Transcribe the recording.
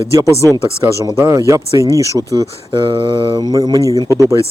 Діапазон, так скажемо. Да? Я б цей ніж, от, мені він подобається.